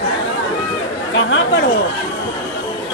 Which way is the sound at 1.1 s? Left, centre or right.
Left.